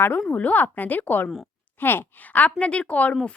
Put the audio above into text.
কারণ হলো আপনাদের কর্ম। হ্যাঁ, আপনাদের কর্ম।